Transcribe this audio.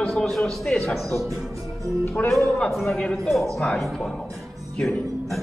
を総称してシャフトって言います。これをつなげると、1本の球になります。